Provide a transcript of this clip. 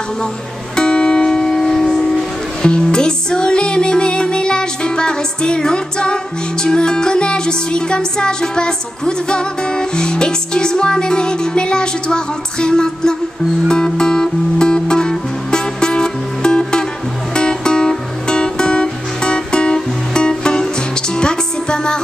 Désolé mémé, mais là je vais pas rester longtemps. Tu me connais, je suis comme ça, je passe en coup de vent. Excuse-moi mémé, mais là je dois rentrer maintenant. Je dis pas que c'est pas marrant.